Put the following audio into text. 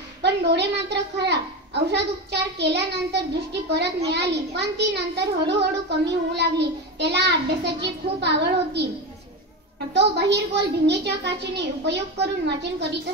पण डोळे मात्र खराब. औषध उपचार केल्यानंतर दृष्टी परत मिळाली, पण ती नंतर हळूहळू कमी होऊ लागली. त्याला अभ्यासाची खूप आवड होती. तो बहिर्गोल भिंगेच्या काचेने उपयोग करून वाचन करीत.